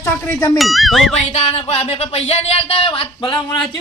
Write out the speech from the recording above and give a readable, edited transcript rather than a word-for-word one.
ચકરી જમીન. તો પછી તાણે કોઈ અમે કોઈ પૈસા નહીં આલતા હોય, વાત ભલા મોણા.